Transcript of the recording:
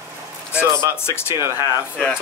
So about 16 and a half. Yeah.